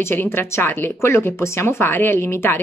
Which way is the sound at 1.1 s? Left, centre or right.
Left.